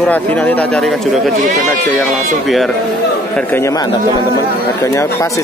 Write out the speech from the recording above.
Suradi nanti tak cari ke juragan-juragan aja yang langsung biar harganya mantap teman-teman. Harganya pas.